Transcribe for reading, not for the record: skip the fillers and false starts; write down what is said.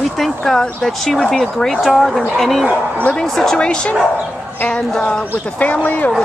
We think that she would be a great dog in any living situation, and with a family or with